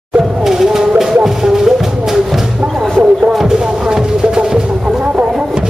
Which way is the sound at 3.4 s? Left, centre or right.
Centre.